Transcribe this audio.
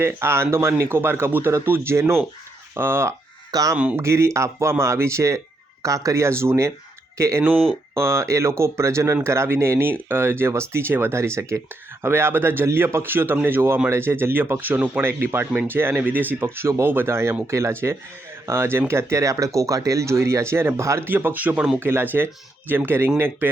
આ આંદમાન નિકોબાર કબૂતર હતું, જેનો કામગીરી આપવામાં આવી છે કાંકરિયા ઝૂને કે એનું એ લોકો પ્રજનન કરાવીને એની જે વસ્તી છે એ વધારી શકે. હવે આ બધા જલીય પક્ષીઓ તમને જોવા મળે છે. જલીય પક્ષીઓનું પણ એક ડિપાર્ટમેન્ટ છે અને વિદેશી પક્ષીઓ બહુ બધા અહીંયા મૂકેલા છે, જેમ કે અત્યારે આપણે કોકાટેલ જોઈ રહ્યા છીએ અને ભારતીય પક્ષીઓ પણ મૂકેલા છે, જેમ કે રિંગનેક.